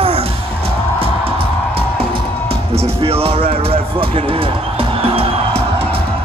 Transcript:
Does it feel all right right fucking here?